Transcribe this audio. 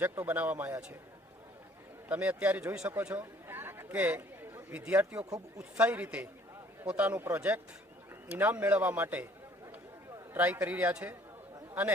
પ્રોજેક્ટો બનાવવામાં આવ્યા છે. તમે અત્યારે જોઈ શકો છો કે વિદ્યાર્થીઓ ખૂબ ઉત્સાહી રીતે પોતાનું પ્રોજેક્ટ ઇનામ મેળવવા માટે ટ્રાય કરી રહ્યા છે અને